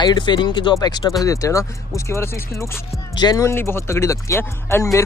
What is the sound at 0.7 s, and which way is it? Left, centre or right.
Speech, left.